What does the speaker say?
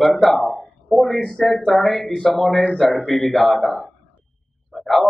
કરતા પોલીસે ત્રણેય ઈસમોને ઝડપી લીધા હતા. બનાવ.